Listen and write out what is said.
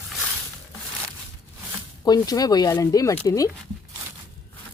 కొంచెమే పోయాలండి మట్టిని.